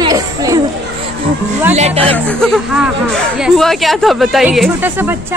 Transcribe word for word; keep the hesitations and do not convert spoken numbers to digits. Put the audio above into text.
Letter. हाँ हाँ, हुआ क्या था बताइए। छोटा सा बच्चा।